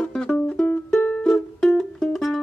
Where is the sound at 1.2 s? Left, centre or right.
Centre.